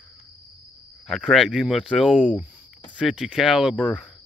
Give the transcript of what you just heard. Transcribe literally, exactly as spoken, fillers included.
I cracked him with the old fifty caliber.